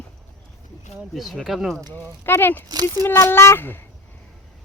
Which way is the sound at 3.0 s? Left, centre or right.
Left.